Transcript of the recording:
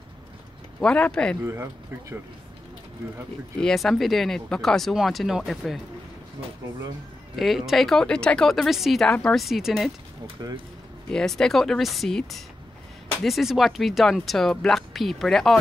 What happened? Do you have picture? Do you have picture? Yes, I'm videoing it because we want to know if it. No problem. Take out the receipt. I have my receipt in it. Okay. Yes, take out the receipt. This is what we done to black people. They all.